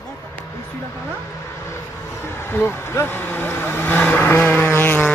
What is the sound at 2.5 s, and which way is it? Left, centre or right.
Speech, left.